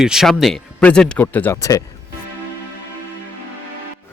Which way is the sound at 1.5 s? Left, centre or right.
Left.